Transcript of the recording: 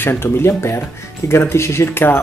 100 mAh che garantisce circa